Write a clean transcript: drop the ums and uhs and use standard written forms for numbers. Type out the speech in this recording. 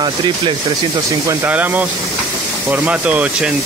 Triplex 350 gramos, formato